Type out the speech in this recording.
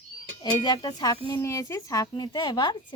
এই যে একটা ছাঁকনি নিয়েছি, ছাঁকনিতে এবার